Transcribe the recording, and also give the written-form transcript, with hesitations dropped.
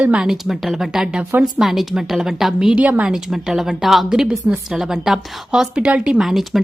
Management ரெலவெண்ட்டா, defence management ரெலவெண்ட்டா, media management ரெலவெண்ட்டா, agri business ரெலவெண்ட்டா, hospitality management.